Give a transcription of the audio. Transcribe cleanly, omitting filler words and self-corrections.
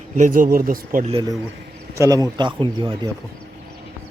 लय जबरदस्त पडलेलं आहे ऊन. चला मग टाकून घेऊ आधी आपण.